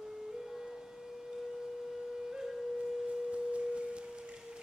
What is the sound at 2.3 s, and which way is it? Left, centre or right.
Music, centre.